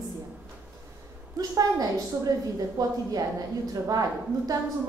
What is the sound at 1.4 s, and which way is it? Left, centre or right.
A woman's voice, right.